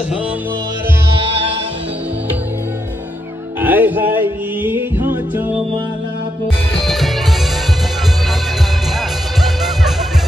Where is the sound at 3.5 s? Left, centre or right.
Centre.